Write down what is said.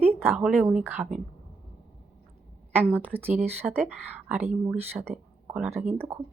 দিই তাহলে উনি খাবেন। একমাত্র চিঁড়ের সাথে আর এই মুড়ির সাথে কলাটা কিন্তু খুব।